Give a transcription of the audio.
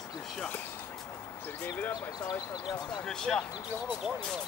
Good shot. Should've gave it up. I saw it on the outside. Good shot.